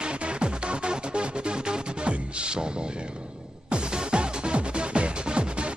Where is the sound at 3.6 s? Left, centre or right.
Right.